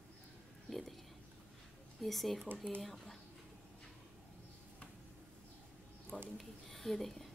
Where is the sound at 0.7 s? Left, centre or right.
Centre.